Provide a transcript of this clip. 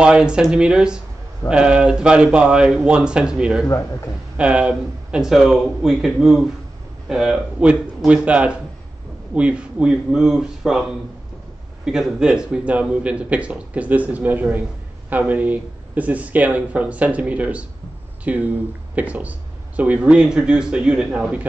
Y in centimeters, right. Divided by 1 centimeter. Right, okay. And so we could move with that. We've moved from, because of this, we've now moved into pixels, because this is measuring how many, this is scaling from centimeters to pixels. So we've reintroduced the unit now because.